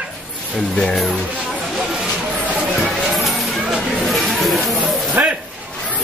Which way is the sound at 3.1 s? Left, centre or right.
Centre.